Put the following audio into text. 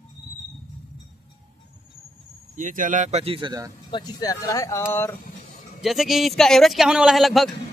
ये चला है 25,000। 25,000 चला है। और जैसे कि इसका एवरेज क्या होने वाला है लगभग?